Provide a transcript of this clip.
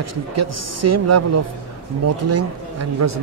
Actually get the same level of modeling and resolution.